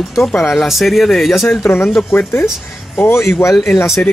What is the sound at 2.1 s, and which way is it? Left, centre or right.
Speech, left.